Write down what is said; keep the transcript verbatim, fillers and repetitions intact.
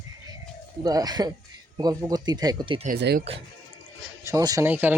পুরা গল্প করতেই থাকে করতেই থাকে। যাই হোক, সমস্যা নাই, কারণ।